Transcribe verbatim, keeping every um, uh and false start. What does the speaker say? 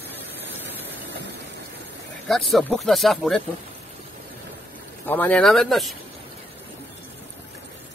Как се бухна сега в морето? Ама не наведнъж.